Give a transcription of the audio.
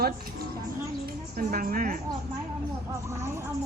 มันบังหน้า ออกไหมเอาหมวกออกไหมเอาหม